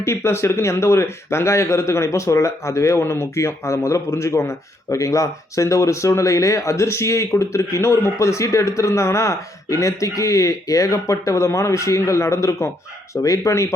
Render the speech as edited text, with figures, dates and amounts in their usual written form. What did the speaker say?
Plus இருக்குன்னு எந்த ஒரு வெங்காய கருத்து கணிப்பும் சொல்லலை. அதுவே ஒன்று முக்கியம், அதை முதல்ல புரிஞ்சுக்கோங்க. ஓகேங்களா? ஸோ இந்த ஒரு சூழ்நிலையிலே அதிர்ச்சியை கொடுத்துருக்கு. இன்னும் ஒரு 30 சீட் எடுத்திருந்தாங்கன்னா நேத்திக்கு ஏகப்பட்ட விதமான விஷயங்கள் நடந்திருக்கும். ஸோ வெயிட் பண்ணி.